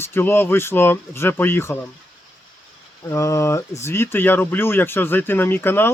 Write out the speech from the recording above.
Кіло вийшло, вже поїхало. Звіти я роблю, якщо зайти на мій канал.